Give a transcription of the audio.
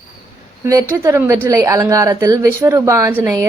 வெற்றி தரும் வெற்றிலை அலங்காரத்தில் விஸ்வரூப ஆஞ்சநேயர்.